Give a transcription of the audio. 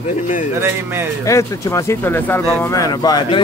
3,5. 3,5. Este chumacito le salva más o menos. Vaya,